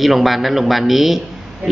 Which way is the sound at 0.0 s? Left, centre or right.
Centre.